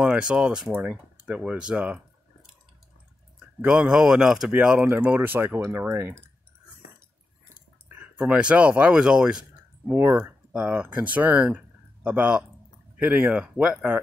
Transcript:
One I saw this morning that was gung-ho enough to be out on their motorcycle in the rain. For myself, I was always more concerned about hitting a wet,